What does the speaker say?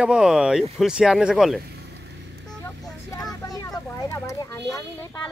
अब यो फुल स्याहार्ने चाहिँ कसले? यो फुल स्याहार्ने पनि अब भएन भने हामी नै।